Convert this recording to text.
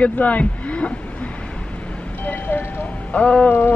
Good sign. Oh.